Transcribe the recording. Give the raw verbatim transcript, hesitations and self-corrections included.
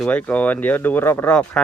วยก่อนเดี๋ยวดูรอบๆข้าง